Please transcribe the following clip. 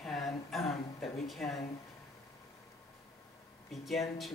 That we can begin to